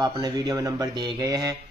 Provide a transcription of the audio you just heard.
आपने वीडियो में नंबर दिए गए हैं।